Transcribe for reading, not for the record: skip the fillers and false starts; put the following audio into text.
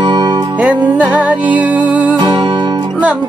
変な理由なん。